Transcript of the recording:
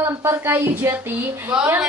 Lemper kayu jati. Boleh. Yang